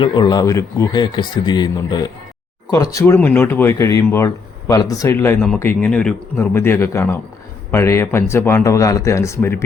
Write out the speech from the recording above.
ഉള്ള ഒരു ഗുഹയൊക്കെ സ്ഥിതി ചെയ്യുന്നുണ്ട്. കുറച്ചുകൂടി മുന്നോട്ട് പോയി കഴിയുമ്പോൾ വലത്ത് സൈഡിലായി നമുക്ക് ഇങ്ങനെ ഒരു നിർമ്മിതിയൊക്കെ കാണാം. പഴയ പഞ്ചപാണ്ഡവ കാലത്തെ.